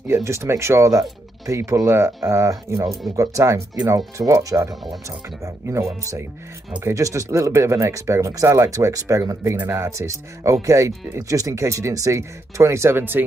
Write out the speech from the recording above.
Yeah, just to make sure that people, you know, they've got time, you know, to watch. I don't know what I'm talking about. You know what I'm saying. Okay, just a little bit of an experiment, because I like to experiment being an artist. Okay, just in case you didn't see, 2017.